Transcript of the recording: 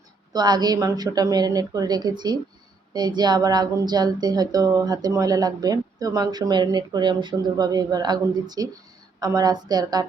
তো আগেই মাংসটা ম্যারিনেট করে রেখেছি। এই যে আবার আগুন জ্বালতে হয়তো হাতে ময়লা লাগবে, তো মাংস ম্যারিনেট করে আমি সুন্দরভাবে এবার আগুন দিচ্ছি। আমার আজকে আর কাঠ।